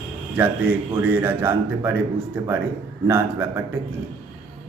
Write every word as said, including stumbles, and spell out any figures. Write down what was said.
যাতে করে এরা জানতে পারে, বুঝতে পারে নাচ ব্যাপারটা কী।